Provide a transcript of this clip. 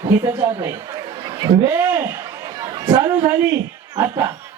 ही तर चालू आहे. वेळ चालू झाली आता.